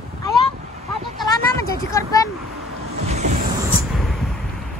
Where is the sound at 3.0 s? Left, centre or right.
Centre.